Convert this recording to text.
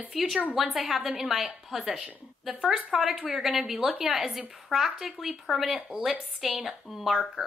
The future once I have them in my possession. The first product we are going to be looking at is the Practically Permanent Lip Stain Marker.